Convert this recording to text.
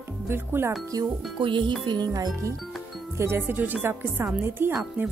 बिल्कुल आपकी को यही फीलिंग आएगी कि जैसे जो चीज़ आपके सामने थी आपने।